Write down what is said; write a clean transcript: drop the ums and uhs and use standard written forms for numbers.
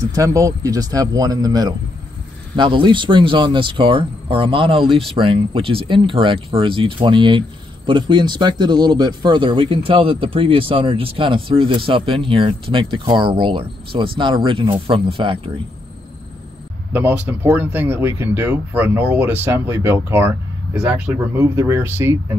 The 10 bolt, you just have one in the middle. Now the leaf springs on this car are a mono leaf spring, which is incorrect for a Z28, but if we inspect it a little bit further, we can tell that the previous owner just kind of threw this up in here to make the car a roller, so it's not original from the factory. The most important thing that we can do for a Norwood assembly built car is actually remove the rear seat and